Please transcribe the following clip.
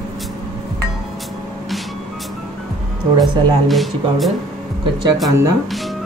थोडासा लाल मिरची पावडर, कच्चा कांदा.